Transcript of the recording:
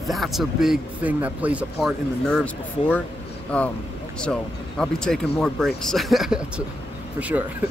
That's a big thing that plays a part in the nerves before. So I'll be taking more breaks for sure.